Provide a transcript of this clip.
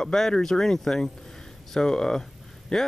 Batteries or anything. So yeah.